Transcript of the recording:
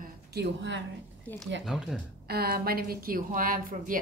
Kiều Hoa, right? Yeah. Yeah. Louder. My name is Kiều Hoa. I'm from Vietnam.